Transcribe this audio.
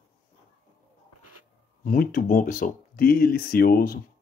Muito bom, pessoal. Delicioso.